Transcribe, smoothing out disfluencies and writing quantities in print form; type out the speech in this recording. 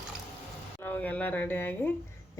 ಪಲಾವ್ಗೆಲ್ಲ ರೆಡಿಯಾಗಿ.